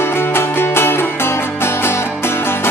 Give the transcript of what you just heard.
(no speech)